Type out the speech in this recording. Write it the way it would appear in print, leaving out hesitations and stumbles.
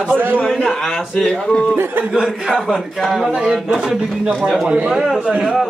होइन हाँसेको गोर्खा मनका। एक वर्ष डिग्री नपढ भने।